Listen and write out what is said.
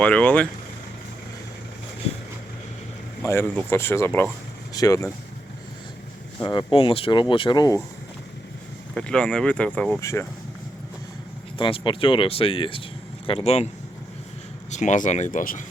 Варювали. А я редуктор ще забрав. Ще один. Повністю робоча РОУ. Петля не витерта взагалі. Транспортери, все є. Кардан смазаний даже.